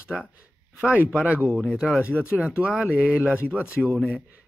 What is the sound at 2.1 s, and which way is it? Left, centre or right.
Speech, left.